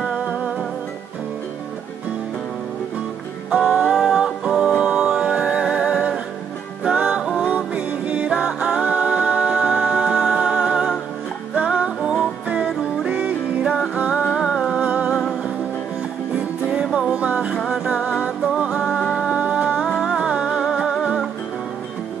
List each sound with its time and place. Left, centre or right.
0.0 s music: centre
3.4 s music: centre
16.3 s music: centre
16.8 s music: centre
19.2 s music: centre